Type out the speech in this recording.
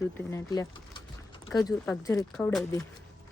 હતું ને, એટલે ખજૂર પાક જરીક ખવડાવી દે.